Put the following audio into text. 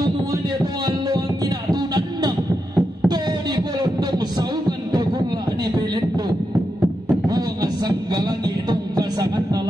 Muane to allo angina tunannang, to dipolondong saungan to kulla' dipelendo. Puang Sanggalangi' tungka sanganna